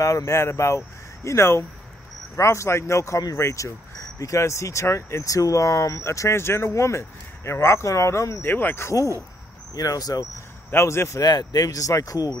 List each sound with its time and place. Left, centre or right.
0.0 s speech: left
3.5 s speech: left
8.4 s speech: left
8.8 s speech: left
9.8 s speech: left
10.7 s speech: left
11.1 s speech: left